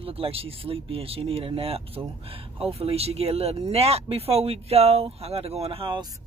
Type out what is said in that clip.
Look like she's sleepy and she need a nap, so hopefully she get a little nap before we go. I got to go in the house.